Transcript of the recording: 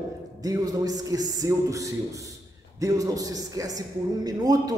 Deus não esqueceu dos seus. Deus não se esquece por um minuto.